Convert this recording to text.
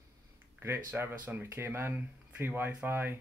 Great service when we came in, free Wi-Fi.